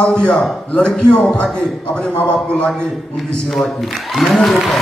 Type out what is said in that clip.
दिया, लड़कियों उठा के अपने माँ बाप को लाके उनकी सेवा की। मैंने देखा।